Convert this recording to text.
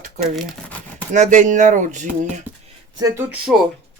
На день народження. Це тут що?